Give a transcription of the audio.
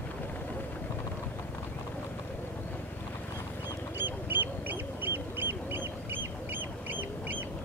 (no speech)